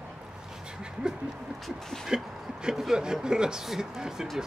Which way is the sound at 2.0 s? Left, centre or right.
Centre.